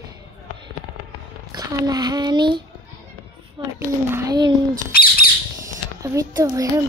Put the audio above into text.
खाना है नहीं। 49 जी अभी तो।